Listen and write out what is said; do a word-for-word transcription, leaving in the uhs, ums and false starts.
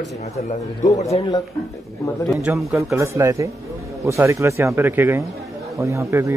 दो परसेंट लग मतलब जो हम कल कलश लाए थे वो सारे कलश यहाँ पे रखे गए हैं और यहाँ पे भी।